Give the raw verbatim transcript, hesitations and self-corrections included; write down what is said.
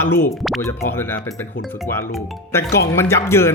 ดรูปโดยเฉพาะเลยนะเป็นเป็นหุ่นฝึกวาดรูป แต่กล่องมันยับเยิน